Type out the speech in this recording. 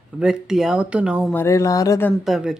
ವ್ಯಕ್ತಿ, ಯಾವತ್ತೂ ನಾವು ಮರೆಯಲಾರದಂಥ ವ್ಯಕ್ತಿ.